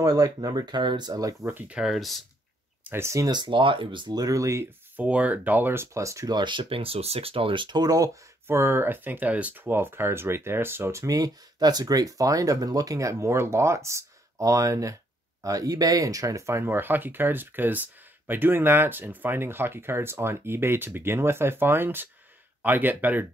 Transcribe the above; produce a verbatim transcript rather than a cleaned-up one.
I like numbered cards. I like rookie cards. I seen this lot. It was literally four dollars plus two dollars shipping, so six dollars total for, I think that is twelve cards right there. So to me, that's a great find. I've been looking at more lots on uh, eBay and trying to find more hockey cards, because by doing that and finding hockey cards on eBay to begin with, I find I get better